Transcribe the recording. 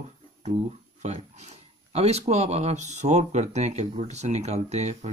25। अब इसको आप अगर सॉल्व करते हैं, कैलकुलेटर से निकालते हैं, फॉर।